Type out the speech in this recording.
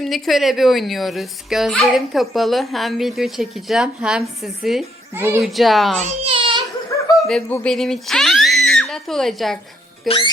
Şimdi körebe oynuyoruz. Gözlerim kapalı, hem video çekeceğim hem sizi bulacağım. Ve bu benim için bir millat olacak.